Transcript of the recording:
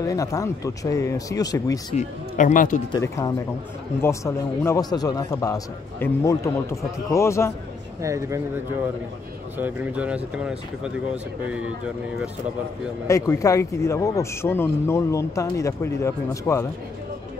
Allena tanto, cioè se io seguissi armato di telecamera una vostra giornata base, è molto molto faticosa? Dipende dai giorni, sono i primi giorni della settimana che sono più faticosi e poi i giorni verso la partita meno. Ecco, i carichi di lavoro sono non lontani da quelli della prima squadra?